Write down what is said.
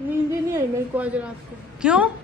नींद ही नहीं आई मेरे को आज रात को। क्यों?